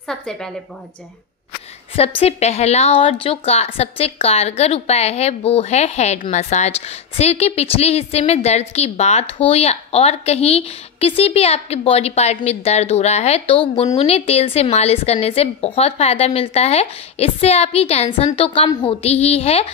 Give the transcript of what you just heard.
सबसे पहले पहुंच जाए। सबसे पहला और जो सबसे कारगर उपाय है वो है हेड मसाज। सिर के पिछले हिस्से में दर्द की बात हो या और कहीं किसी भी आपके बॉडी पार्ट में दर्द हो रहा है तो गुनगुने तेल से मालिश करने से बहुत फ़ायदा मिलता है। इससे आपकी टेंशन तो कम होती ही है।